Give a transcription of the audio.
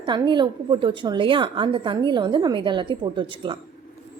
தண்ணியில் உப்பு போட்டு வச்சோம் இல்லையா, அந்த தண்ணியில் வந்து நம்ம இதெல்லாத்தையும் போட்டு வச்சுக்கலாம்.